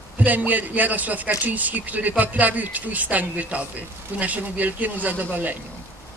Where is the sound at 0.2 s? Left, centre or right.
Right.